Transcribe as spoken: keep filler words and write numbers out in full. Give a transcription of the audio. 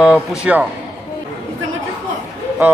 呃，不需要。你怎么支付？呃。